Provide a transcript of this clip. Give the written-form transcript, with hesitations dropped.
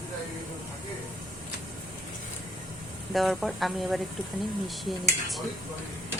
দেওয়ার পর আমি এবার একটুখানি মিশিয়ে নিচ্ছি।